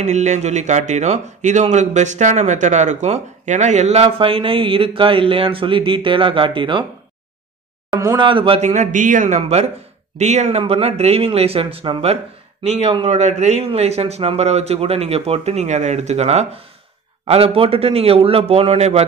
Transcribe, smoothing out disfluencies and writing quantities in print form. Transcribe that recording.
இல்லைன்னு சொல்லி காட்டிடும். இது உங்களுக்கு பெஸ்ட்டான மெத்தடாக இருக்கும். ஏன்னா எல்லா ஃபைனையும் இருக்கா இல்லையான்னு சொல்லி டீட்டெயிலாக காட்டிடும். மூணாவது பார்த்தீங்கன்னா DL number. DL நம்பர்னால் driving licence number. நீங்கள் உங்களோட டிரைவிங் லைசன்ஸ் நம்பரை வச்சு கூட நீங்கள் போட்டு நீங்கள் அதை எடுத்துக்கலாம். அதை போட்டுட்டு நீங்கள் உள்ளே போனோடனே.